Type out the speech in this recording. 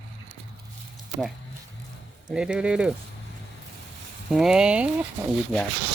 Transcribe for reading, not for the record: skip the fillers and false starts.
มา เร็วๆ เร็วๆ แหม อีกอย่าง